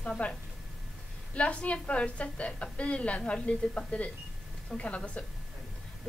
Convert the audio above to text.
Snabbare. Lösningen förutsätter att bilen har ett litet batteri som kan laddas upp. Det